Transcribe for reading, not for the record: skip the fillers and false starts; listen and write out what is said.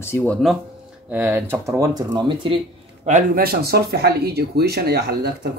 Sii wadno chapter 1, trigonometry. Waxaa layihi meeshan solve, xal, each equation ayaa xalida tan.